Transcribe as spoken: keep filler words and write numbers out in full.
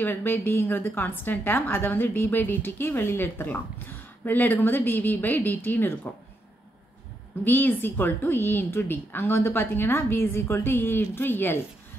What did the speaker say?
Divide by டிங்கிறது constant term. அதை வந்து D by டிடிக்கு வெளியில் எடுத்துடலாம். வெளியில் எடுக்கும்போது டிவி பை டிடின்னு இருக்கும். V is equal to E into D. அங்கே வந்து பார்த்தீங்கன்னா V is equal to E into L.